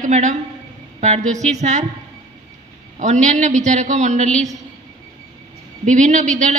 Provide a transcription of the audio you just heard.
Madam, Patjoshi sir, ଅନ୍ୟାନ୍ୟ ବିଚାରକ ମଣ୍ଡଳୀ, ବିଭିନ୍ନ ବିଦ୍ୟାଳୟ।